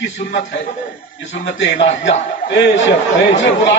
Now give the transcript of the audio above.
की सुन्नत है, ये सुन्नत इलाहिया। बेशक बेशक।